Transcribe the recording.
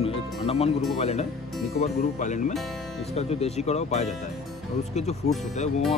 एक Andaman group of island है, Nicobar group of island में इसका जो देशी कड़ा वो पाया जाता है और उसके जो फ्रूट्स होते हैं वो वहाँ।